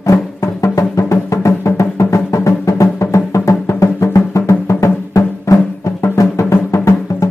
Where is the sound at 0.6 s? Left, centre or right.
Left.